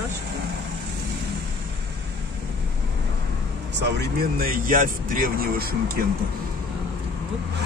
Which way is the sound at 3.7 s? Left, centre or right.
Right.